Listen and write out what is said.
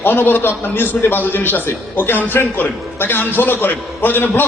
অনবরত আপনার নিউজ ফিডে বাজে জিনিস আছে, ওকে আনফ্রেন্ড করেন, তাকে আনফলো করেন, প্রয়োজনে ব্লক।